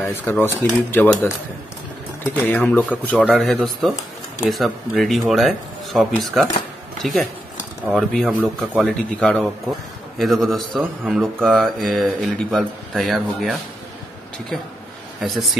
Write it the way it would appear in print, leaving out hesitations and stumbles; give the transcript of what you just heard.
इसका रोशनी भी जबरदस्त है, ठीक है। ये हम लोग का कुछ ऑर्डर है दोस्तों, ये सब रेडी हो रहा है 100 पीस का, ठीक है। और भी हम लोग का क्वालिटी दिखा रहा हूँ आपको। ये देखो दोस्तों, हम लोग का एलईडी बल्ब तैयार हो गया, ठीक है। ऐसे।